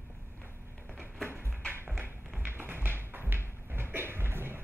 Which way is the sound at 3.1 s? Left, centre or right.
Right.